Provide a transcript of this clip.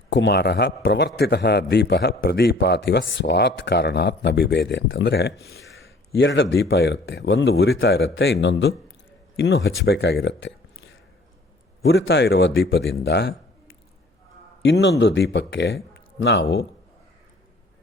ಕುಮಾರ ಪ್ರವರ್ತಿತ ದೀಪ ಪ್ರದೀಪಾತಿವ ಸ್ವಾತ್ ಕಾರಣಾತ್ ನ ಬಿಭೇದೆ ಅಂತಂದರೆ, ಎರಡು ದೀಪ ಇರುತ್ತೆ, ಒಂದು ಉರಿತಾ ಇರುತ್ತೆ, ಇನ್ನೊಂದು ಇನ್ನೂ ಹಚ್ಚಬೇಕಾಗಿರುತ್ತೆ. ಉರಿತಾ ಇರುವ ದೀಪದಿಂದ ಇನ್ನೊಂದು ದೀಪಕ್ಕೆ ನಾವು